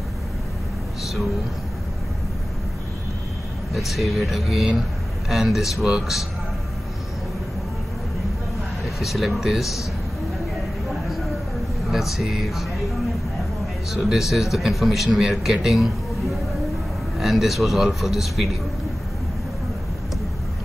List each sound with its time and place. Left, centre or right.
3.7 s a man's voice: centre
8.8 s a man's voice: centre
11.9 s a man's voice: centre
13.9 s a man's voice: centre
17.2 s a man's voice: centre